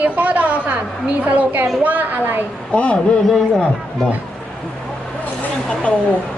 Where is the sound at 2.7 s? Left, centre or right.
Left.